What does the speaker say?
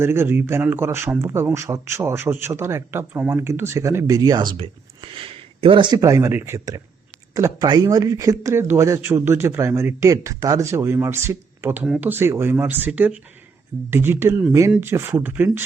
তাদেরকে রিপ্যানেল করা সম্ভব এবং স্বচ্ছ অস্বচ্ছতার একটা প্রমাণ কিন্তু সেখানে বেরিয়ে আসবে। এবার আসছি প্রাইমারির ক্ষেত্রে। তাহলে প্রাইমারির ক্ষেত্রে 2014 যে প্রাইমারি টেট, তার যে ওএমআর শিট, প্রথমত সেই ওএমআর শিটের ডিজিটাল মেন যে ফুটপ্রিন্ট